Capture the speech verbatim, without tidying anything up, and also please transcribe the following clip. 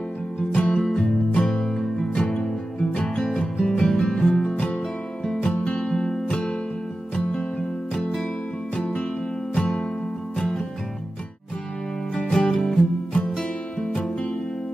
(no speech)